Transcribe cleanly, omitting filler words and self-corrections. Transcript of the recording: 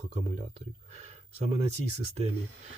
Акумуляторів. Саме на цій системі.